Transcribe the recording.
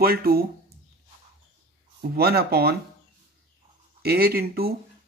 Equal to 1 upon 8 into.